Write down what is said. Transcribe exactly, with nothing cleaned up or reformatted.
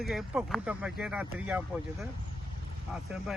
எப்போ கூட்டம் வைக்க நான் தெரியாமல் போச்சுது. நான் திரும்ப.